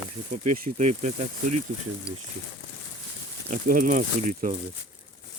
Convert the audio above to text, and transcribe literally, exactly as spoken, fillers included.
Jak się popieści, to i plecak suliców się zmieści. Akurat mam sulicowy.